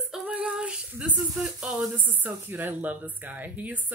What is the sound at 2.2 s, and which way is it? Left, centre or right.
Speech, right.